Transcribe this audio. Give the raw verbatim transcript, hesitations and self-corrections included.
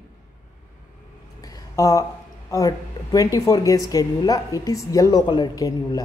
Uh, uh, twenty-four gauge cannula. It is yellow colored cannula.